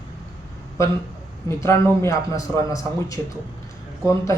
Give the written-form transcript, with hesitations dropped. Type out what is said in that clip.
पण मित्रांनो, मी आपणा सर्वांना सांगू इच्छितो, कोणताही